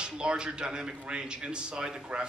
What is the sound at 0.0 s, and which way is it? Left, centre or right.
A man's voice, right.